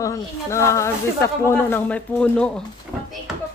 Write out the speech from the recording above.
Na-harvest sa puno ng may puno.